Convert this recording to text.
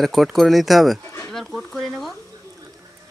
Coat করে নিতে হবে। এবার কোট করে নেব।